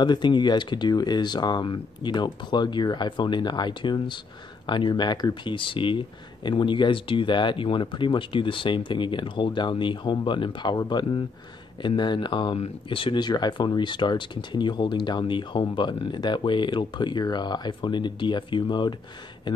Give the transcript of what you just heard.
Another thing you guys could do is, you know, plug your iPhone into iTunes on your Mac or PC. And when you guys do that, you want to pretty much do the same thing again. Hold down the home button and power button. And then as soon as your iPhone restarts, continue holding down the home button. That way it'll put your iPhone into DFU mode. And